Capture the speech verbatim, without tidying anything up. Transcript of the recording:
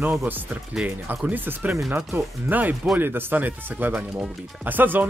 Mnogo strpljenja. Ako niste spremni na to, najbolje je da stanete sa gledanjem ovog videa. A sad za one